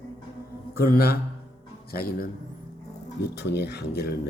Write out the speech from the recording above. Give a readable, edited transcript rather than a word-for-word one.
그러나 자기는 유통의 한계를.